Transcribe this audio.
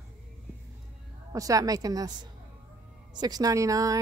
What's that making this? $6.99.